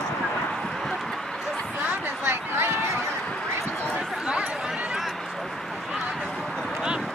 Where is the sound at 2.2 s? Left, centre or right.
Right.